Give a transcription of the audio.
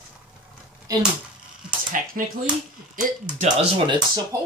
And technically, it does what it's supposed.